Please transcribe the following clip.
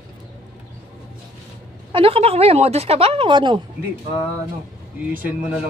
Ano ka ba, kuya? Modus ka ba o ano? Hindi, ano, i-send mo na lang.